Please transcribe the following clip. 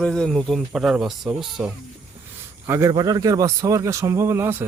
এই যে নতুন পাটার বাচ্চা, বুঝছো? আগের পাটার কি আর বাচ্চা হওয়ার কি আর সম্ভাবনা আছে?